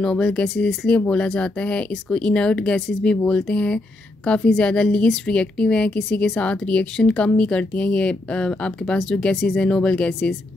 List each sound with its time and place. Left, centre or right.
0.0 s a woman's voice: centre